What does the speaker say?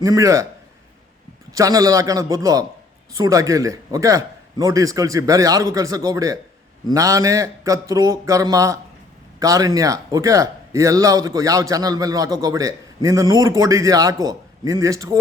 ನಿಮಗೆ ಚಾನಲಲ್ಲಿ ಹಾಕೋಣದ ಬದಲು ಸೂಟ್ ಹಾಕಿ ಇಲ್ಲಿ. ಓಕೆ, ನೋಟಿಸ್ ಕಳಿಸಿ, ಬೇರೆ ಯಾರಿಗೂ ಕಳ್ಸೋಕೆ ಹೋಗ್ಬಿಡಿ. ನಾನೇ ಕರ್ತೃ ಕರ್ಮ ಕಾರಣ್ಯ. ಓಕೆ, ಈ ಎಲ್ಲದಕ್ಕೂ ಯಾವ ಚಾನಲ್ ಮೇಲೆ ಹಾಕೋಕೆ ಹೋಗ್ಬಿಡಿ. ನಿಂದು 100 ಕೋಟಿ ಇದೆಯಾ ಹಾಕು, ನಿಂದು ಎಷ್ಟು.